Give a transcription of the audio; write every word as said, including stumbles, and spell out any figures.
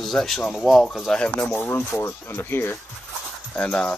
Is actually on the wall because I have no more room for it under here. And uh,